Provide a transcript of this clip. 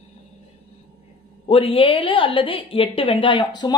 ஒரு 7 அல்லது 8 வெங்காயம் சும்மா.